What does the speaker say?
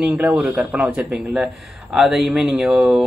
நீங்களே ஒரு கற்பனை வச்சுருப்பீங்கள்ல, அதையுமே நீங்கள்.